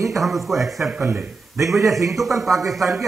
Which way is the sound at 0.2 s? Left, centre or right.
Centre.